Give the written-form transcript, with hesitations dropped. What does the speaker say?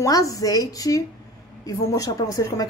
azeite e vou mostrar pra vocês como é que